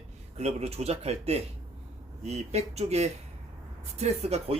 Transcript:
글러브를 조작할 때 이 백 쪽에 스트레스가 거의